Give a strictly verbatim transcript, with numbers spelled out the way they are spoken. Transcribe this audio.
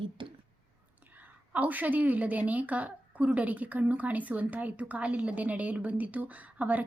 ಔಷಧಿಯೂ ಇಲ್ಲದೆ ಅನೇಕ ಕುರುಡರಿಗೆ ಕಣ್ಣು ಕಾಣಿಸುವಂತಾಯಿತು. ಕಾಲಿಲ್ಲದೆ ನಡೆಯಲು ಬಂದಿತು. ಅವರ.